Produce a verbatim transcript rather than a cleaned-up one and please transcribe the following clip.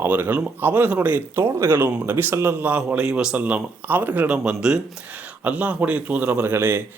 அவர்களும் அவர்களுடைய தோழர்களும் நபி ஸல்லல்லாஹு அலைஹி வஸல்லம் அவர்களிடம் வந்து, அல்லாஹுடைய தூதர் அவர்களே,